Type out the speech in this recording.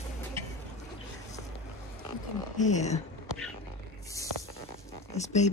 You can hear this baby.